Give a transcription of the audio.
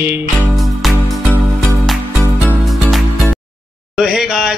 तो hey guys.